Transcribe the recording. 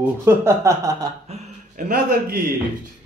Another gift.